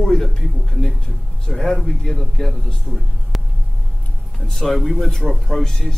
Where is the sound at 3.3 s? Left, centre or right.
Centre.